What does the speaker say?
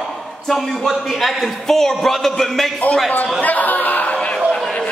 Tell me what they acting for, brother, but make threats.